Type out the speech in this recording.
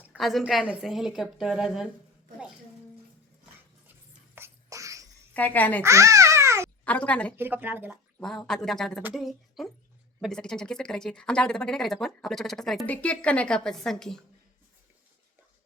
अजून काय आणायचं? हेलिकॉप्टर. अजून काय काय आणायचं? अरे, तू काय आणणार आहे? हेलिकॉप्टर आला त्याला. वाव, आज उद्या आमच्या आराध्याचा बर्थडे आहे ना? बर्थडेसाठी छान छान केस कट करायचे. आमच्या आराध्याचा बर्थडे नाही करायचा, पण आपलं छोटं छोटं करायचं. केक का नाही कापायचं सांग की.